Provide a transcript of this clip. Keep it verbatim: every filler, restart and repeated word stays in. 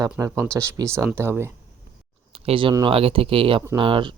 আপনার পঞ্চাশ পিস আনতে হবে। এই জন্য আগে থেকেই আপনার।